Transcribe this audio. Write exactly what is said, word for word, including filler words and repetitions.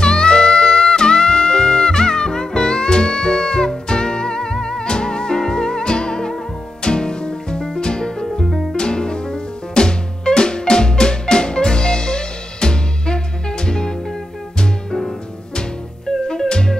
(no speech)